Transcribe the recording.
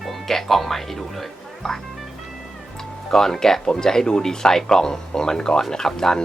ผมแกะกล่องใหม่ให้ดูเลยไป ก่อนแกะผมจะให้ดูดีไซน์กล่องของมันก่อนนะครับด้าน